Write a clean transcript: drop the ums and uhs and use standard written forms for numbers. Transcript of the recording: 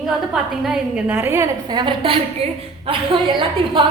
இங்கே வந்து பார்த்தீங்கன்னா இங்கே நிறைய எனக்கு ஃபேவரட்டாக இருக்குது. ஆனால் எல்லாத்தையும்.